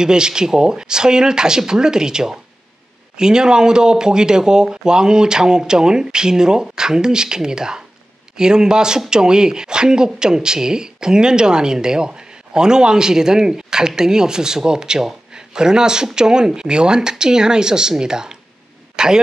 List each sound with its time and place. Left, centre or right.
0.0 s speech: centre